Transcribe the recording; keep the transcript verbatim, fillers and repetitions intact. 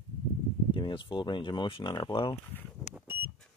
Giving us full range of motion on our plow.